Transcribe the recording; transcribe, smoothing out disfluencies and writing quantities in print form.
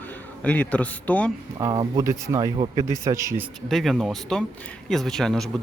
Літр 100, буде ціна його 56,90. І, звичайно ж, буде.